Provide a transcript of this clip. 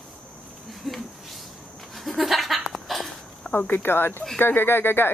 Oh, good God. Go, go, go, go, go.